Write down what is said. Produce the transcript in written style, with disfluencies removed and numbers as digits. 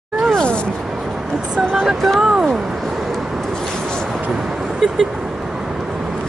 It's so long ago.